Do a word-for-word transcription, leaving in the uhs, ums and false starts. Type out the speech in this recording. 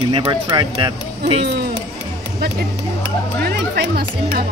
You never tried that taste? Mm. But it's really famous in Hanoi.